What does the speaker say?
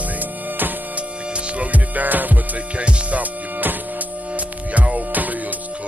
Man. They can slow you down, but they can't stop you, man. We all players, cuz.